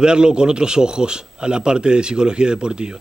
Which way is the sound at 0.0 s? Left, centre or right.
Right.